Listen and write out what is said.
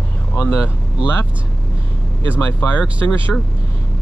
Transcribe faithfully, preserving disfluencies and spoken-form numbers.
On the left is my fire extinguisher.